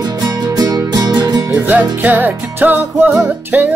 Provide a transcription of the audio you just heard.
If that cat could talk, what tale?